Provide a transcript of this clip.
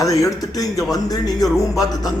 அதை எடுத்துட்டு இங்கே வந்து நீங்கள் ரூம் பார்த்து தங்க.